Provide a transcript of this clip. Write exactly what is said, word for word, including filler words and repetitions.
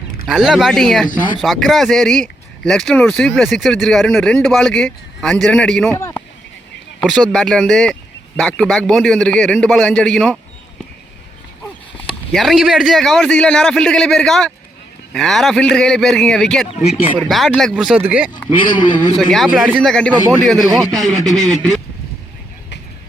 நல்ல பேட்டிங்க. So across ஏறி Lexton ஒரு ஸ்வீப்பில் சிக்ஸ் அடிச்சிருக்காரு. இன்னும் ரெண்டு பாலுக்கு அஞ்சு ரன் அடிக்கணும். புருஷோத் பேட்ல இருந்து back to back boundary வந்திருக்கு. ரெண்டு பாலுக்கு அஞ்சு அடிக்கணும். இறங்கி போய் அடிச்சு கவர் சீல நேராக ஃபீல்டர் கையில போயிருக்கா? நேராக ஃபீல்டர் கையில போயிருக்கீங்க. விக்கெட். Wicket. ஒரு பேட் லக் புருஷோத்துக்கு. மீதமுள்ள ஒரு ஸோ கேப்பில் அடிச்சிருந்தா கண்டிப்பாக பவுண்டரி வந்திருக்கும். அடித்தால் மட்டுமே வெற்றி.